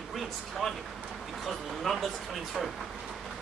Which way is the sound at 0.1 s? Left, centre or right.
Centre.